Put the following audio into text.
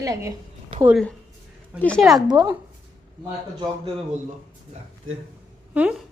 লাগে ফুল কিসে রাখবো? মা একটা জগ দেবে বললো রাখতে। হুম।